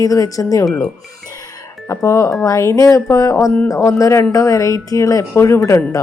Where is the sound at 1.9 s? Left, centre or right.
Left.